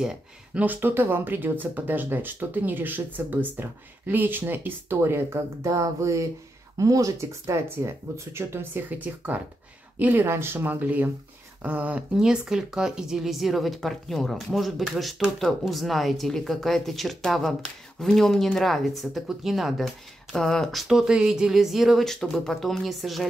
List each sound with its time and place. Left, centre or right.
0.7 s speech: right
5.7 s speech: right
8.8 s speech: right
10.2 s speech: right
10.6 s speech: right
12.2 s speech: centre